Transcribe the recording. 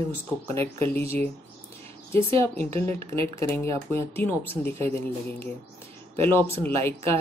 उसको कनेक्ट कर लीजिए। जैसे आप इंटरनेट कनेक्ट करेंगे आपको यहाँ तीन ऑप्शन दिखाई देने लगेंगे। पहला ऑप्शन लाइक का।